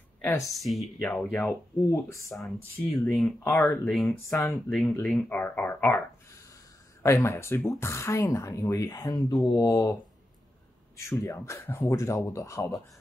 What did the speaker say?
SC11537020300222。哎呀妈呀，所以不太难，因为很多数量，我知道我的好的。